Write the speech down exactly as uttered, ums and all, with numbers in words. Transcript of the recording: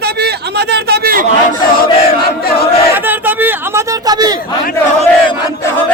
দাবি আমাদের দাবি, আমাদের দাবি আমাদের দাবি। মানতে হবে, মানতে হবে।